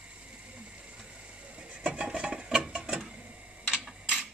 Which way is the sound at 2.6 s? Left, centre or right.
Right.